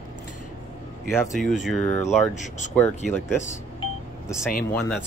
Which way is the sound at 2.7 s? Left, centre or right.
Centre.